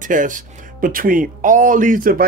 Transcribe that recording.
Test between all these devices.